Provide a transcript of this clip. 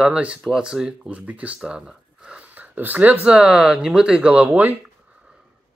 Данной ситуации Узбекистана. Вслед за немытой головой.